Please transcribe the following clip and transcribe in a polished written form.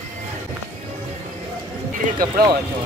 कपड़ा।